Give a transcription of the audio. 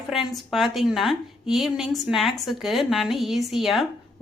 friends, பார்த்தீங்கன்னா evening ஸ்நாக்ஸுக்கு நான் ஈஸியாக